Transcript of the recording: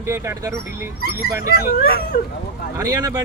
అయితే అడగరు. ఢిల్లీ బండికి, హర్యానా బండి.